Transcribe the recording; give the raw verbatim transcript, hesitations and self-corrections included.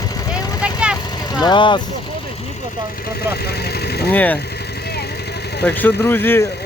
Я йому таке співала. Да, Проходить, ні, там про трактор не ні. Ні, не Так що, друзі,